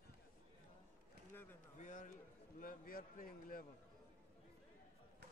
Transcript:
11 now. We are playing 11.